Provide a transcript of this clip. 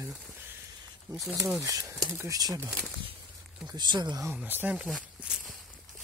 No co zrobisz? Jakoś trzeba. Jakoś trzeba. O, następne.